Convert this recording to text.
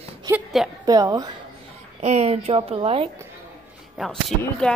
Hit that bell and drop a like. And I'll see you guys.